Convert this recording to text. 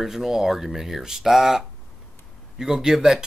Original argument here. Stop. You're going to give that